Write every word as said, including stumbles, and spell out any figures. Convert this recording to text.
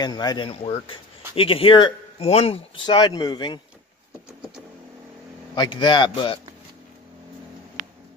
And that didn't work. You can hear it one side moving like that, but.